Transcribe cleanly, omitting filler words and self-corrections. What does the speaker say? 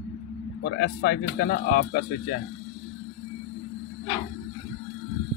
और S5 इसका ना आपका स्विच है।